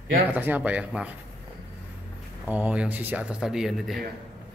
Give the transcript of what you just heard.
Ya. Atasnya apa ya? Maaf. Oh, yang sisi atas tadi ya, Dit ya. Iya.